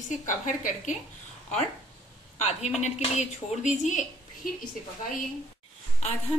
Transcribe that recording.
इसे कवर करके और आधे मिनट के लिए छोड़ दीजिए, फिर इसे पकाइए। आधा।